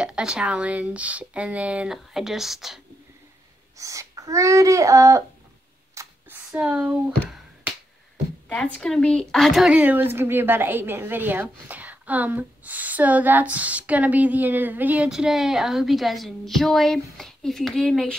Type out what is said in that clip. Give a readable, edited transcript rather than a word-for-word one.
A challenge, and then I just screwed it up. So that's gonna be, I told you it was gonna be about an 8-minute video. So that's gonna be the end of the video today. I hope you guys enjoyed. If you did, make sure